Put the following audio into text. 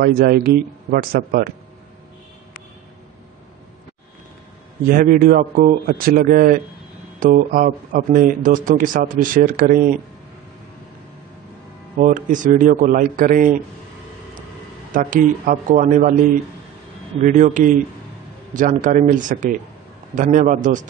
जाएगी व्हाट्सएप पर। यह वीडियो आपको अच्छी लगे तो आप अपने दोस्तों के साथ भी शेयर करें और इस वीडियो को लाइक करें ताकि आपको आने वाली वीडियो की जानकारी मिल सके। धन्यवाद दोस्तों।